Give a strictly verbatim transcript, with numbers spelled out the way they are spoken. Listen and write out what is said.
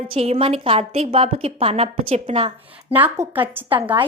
చేయమని కార్తీక్ బాబుకి పనప్పు చెప్పినా నాకు ఖచ్చితంగా.